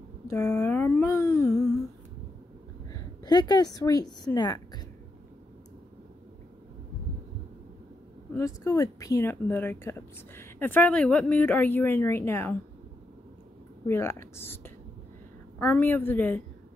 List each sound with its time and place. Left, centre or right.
0.3 s speech: centre
2.9 s a woman's voice: centre
8.3 s speech: centre
13.8 s speech: centre